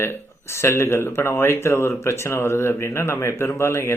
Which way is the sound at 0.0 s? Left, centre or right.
Left.